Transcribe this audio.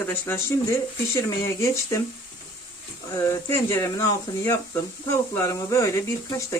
Arkadaşlar şimdi pişirmeye geçtim. Tenceremin altını yaptım. Tavuklarımı böyle birkaç dakika.